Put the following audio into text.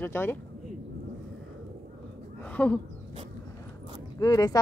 ロちゃんおいで。グーレさ。